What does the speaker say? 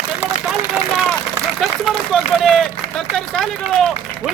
ಕನ್ನಡ ಶಾಲೆಗಳನ್ನ ನೀವು ಟಚ್ ಮಾಡಕ್ಕೆ ಹೋಗ್ಬೇಡಿ. ಸರ್ಕಾರಿ ಶಾಲೆಗಳು.